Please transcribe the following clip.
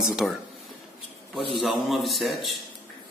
Doutor? Pode usar 197.